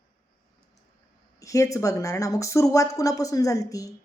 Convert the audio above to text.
हेच बघणार ना. मग सुरुवात कुणापासून झाली ती?